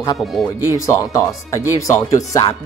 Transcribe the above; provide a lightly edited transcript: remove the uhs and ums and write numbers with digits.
ครับผมโอ้22ต่อ22.3